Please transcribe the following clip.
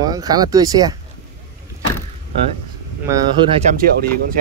Khá là tươi xe. Đấy. Mà hơn 200 triệu thì con xe.